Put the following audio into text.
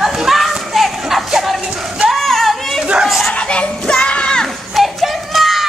Rimase a chiamarmi Venere del Perché mai?